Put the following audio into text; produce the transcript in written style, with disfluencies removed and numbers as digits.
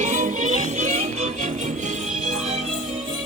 (no speech)